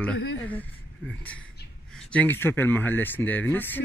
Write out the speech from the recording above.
Evet. Evet. Cengiz Topel mahallesinde eviniz.